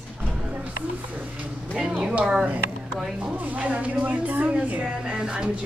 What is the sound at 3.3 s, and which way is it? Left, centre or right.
Speech, right.